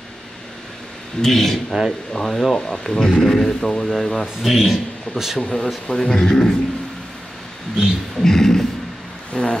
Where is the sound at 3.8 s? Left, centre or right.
Centre.